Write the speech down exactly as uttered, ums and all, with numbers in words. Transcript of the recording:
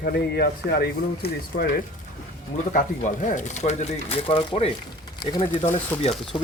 এখানে ইয়ে আছে। আর এগুলো হচ্ছে যে স্কোয়ারের মূলত কাটিং ওয়াল। হ্যাঁ, স্কোয়ারে যদি ইয়ে করার পরে এখানে যে ধরনের ছবি আছে, ছবি।